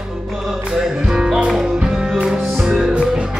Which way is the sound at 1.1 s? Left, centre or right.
Centre.